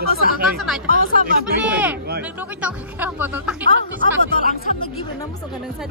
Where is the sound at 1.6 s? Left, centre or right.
Centre.